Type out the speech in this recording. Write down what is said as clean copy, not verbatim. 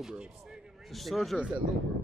Bro. It's a soldier. He said little bro.